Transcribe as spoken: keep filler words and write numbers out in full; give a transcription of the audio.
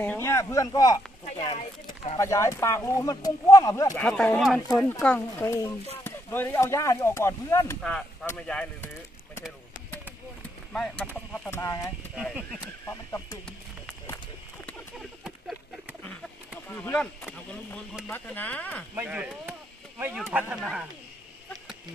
ทีเนี้ยเพื่อนก็ ขยายปากรูให้มันกว้างๆอ่ะเพื่อน เข้าไปให้มันพ้นกล้องตัวเอง โดยที่เอาหญ้าที่ออกก่อนเพื่อน ถ้าถ้าไม่ย้ายหรือรื้อไม่ใช่ลุง ไม่ มันต้องพัฒนาไง ใช่ เพราะมันจำเป็น คือเพื่อน เอาก็ลุงพลคนพัฒนา ไม่หยุด ไม่หยุดพัฒนา